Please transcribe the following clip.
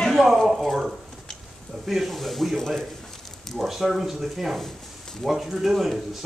You all are officials that we elected. You are servants of the county. What you're doing is a